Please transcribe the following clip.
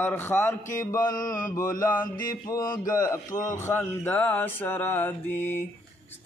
ښار کې بلبلان دي په خندا سره دي.